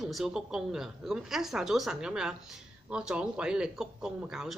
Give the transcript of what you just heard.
同事會鞠躬㗎，咁 Esther 早晨咁樣，我撞鬼你鞠躬咪搞錯。